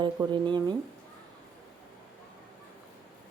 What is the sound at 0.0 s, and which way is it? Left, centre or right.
Speech, centre.